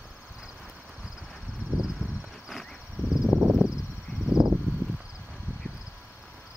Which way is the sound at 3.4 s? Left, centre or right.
Right.